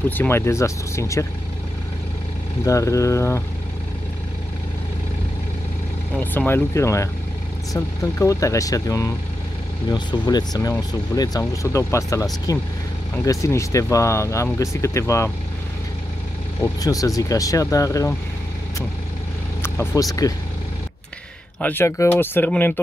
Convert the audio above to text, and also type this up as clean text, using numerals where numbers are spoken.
Puțin mai dezastru, sincer. Dar o să mai lucrăm la ea. Sunt în căutare așa de un suvuleț, să-mi iau un suvuleț. Am vrut să o dau pe asta la schimb. Am găsit câteva opțiuni, să zic așa, dar a fost că. Așa că o să rămânem tot.